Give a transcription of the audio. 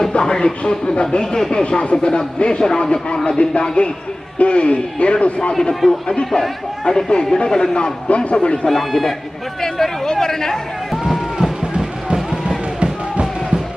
ತೀರ್ಥಹಳ್ಳಿ ಕ್ಷೇತ್ರದ ಬಿಜೆಪಿ ಶಾಸಕರ ದ್ವೇಷ ರಾಜಕಾರಣದಿಂದಾಗಿ ಈ 2000ಕ್ಕೂ ಅಧಿಕ ಅಡಿಕೆ ಗಿಡಗಳನ್ನ ಧ್ವಂಸಗೊಳಿಸಲಾಗಿದೆ. Bus stand ಹೋಗ್ಬರೋಣ.